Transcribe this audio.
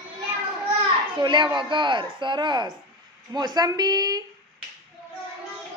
સોલ્યા વગર. સરસ. મોસંબી?